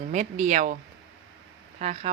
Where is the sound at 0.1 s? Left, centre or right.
Right.